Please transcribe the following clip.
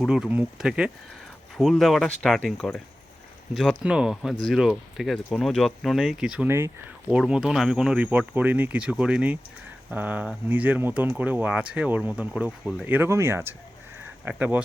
শুরুর মুখ থেকে ফুল দেওয়াটা স্টার্টিং করে। যত্ন জিরো, ঠিক আছে, কোনো যত্ন নেই, কিছু নেই। ওর মতন আমি কোনো রিপোর্ট করিনি, কিছু করিনি, নিজের মতন করে ও আছে, ওর মতন করে ও ফুল দেয়, এরকমই আছে। একটা।